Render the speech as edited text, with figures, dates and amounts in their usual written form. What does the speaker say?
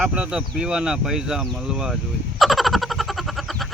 આપણે તો પીવાના પૈસા મળવા જોઈએ.